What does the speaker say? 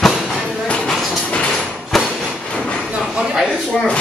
I just want to.